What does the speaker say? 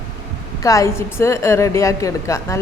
കായ് ചിപ്സ് റെഡിയാക്കി എടുക്കുക.